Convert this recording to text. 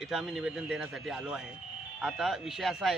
इथं आम्ही निवेदन देण्यासाठी आलो आहे. आता विषय असा आहे.